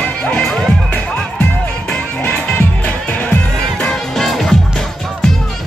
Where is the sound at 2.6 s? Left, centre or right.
Left.